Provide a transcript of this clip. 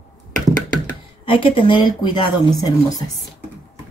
Hay que tener el cuidado, mis hermosas.